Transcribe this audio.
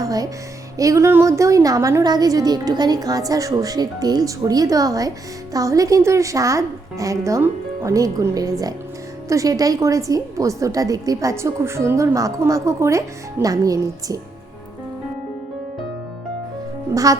হয়, এগুলোর মধ্যে ওই নামানোর আগে যদি একটুখানি কাঁচা সর্ষের তেল ছড়িয়ে দেওয়া হয় তাহলে কিন্তু এর স্বাদ একদম অনেক গুণ বেড়ে যায়। তো সেটাই করেছি। পোস্তটা দেখতেই পাচ্ছ খুব সুন্দর মাখো মাখো করে নামিয়ে নিচ্ছি। ভাত।